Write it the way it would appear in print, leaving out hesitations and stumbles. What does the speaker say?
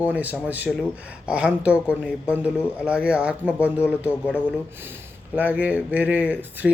సమస్యలు, అహంతో కొన్ని ఇబ్బందులు, అలాగే ఆత్మ బంధువులతో గొడవలు, అలాగే వేరే స్త్రీ.